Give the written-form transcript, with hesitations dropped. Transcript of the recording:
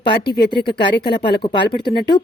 Party వ్యతిరేక కార్యకలాపాలకు పాల్పడుతున్నట్టు.